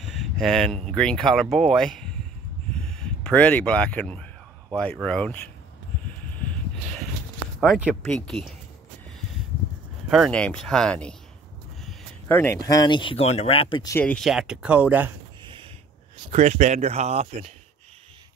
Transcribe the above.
And green collar boy. Pretty black and white roans. Aren't you Pinky? Her name's Honey. Her name's Honey. She's going to Rapid City, South Dakota. Chris Vanderhoff and